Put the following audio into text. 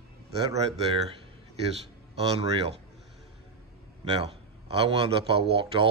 That right there is unreal. Now, I walked all